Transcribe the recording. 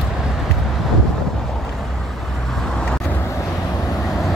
(no speech)